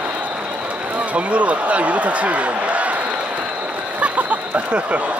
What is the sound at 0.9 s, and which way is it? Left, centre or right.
Speech, right.